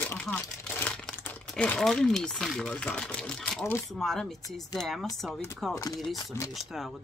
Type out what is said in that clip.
Aha. E, ovim nisam bila zadovoljna. Ovo su maramice iz DM-a sa ovim kao irisom ili šta je ovo.